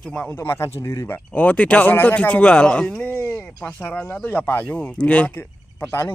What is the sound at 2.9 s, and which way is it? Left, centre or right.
Speech, left.